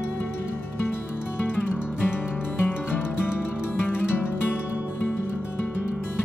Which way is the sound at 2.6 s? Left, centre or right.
Left.